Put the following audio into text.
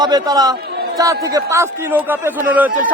তারা 4 থেকে 5টি নৌকা পেছনে রয়েছে।